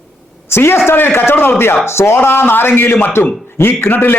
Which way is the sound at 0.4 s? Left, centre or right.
Left.